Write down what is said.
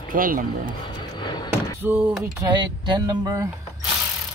12 number. So we try 10 number.